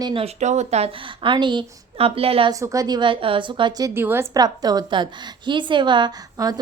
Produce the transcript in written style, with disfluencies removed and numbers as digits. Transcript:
नष्ट होतात आणि आपल्याला सुखाचे दिवस प्राप्त होतात. ही सेवा.